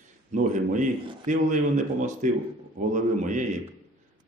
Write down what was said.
Ноги мої ти оливою не помастив, голови моєї.